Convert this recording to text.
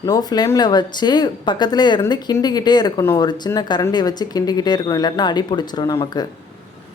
Low ஃப்ளேமில் வச்சு பக்கத்துலேயே இருந்து கிண்டிக்கிட்டே இருக்கணும். ஒரு சின்ன கரண்டியை வச்சு கிண்டிக்கிட்டே இருக்கணும், இல்லாட்டினா அடி பிடிச்சிரும் நமக்கு.